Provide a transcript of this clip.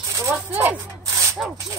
But what's this?